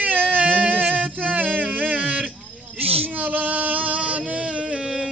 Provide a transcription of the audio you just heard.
Yeter ikin alanı.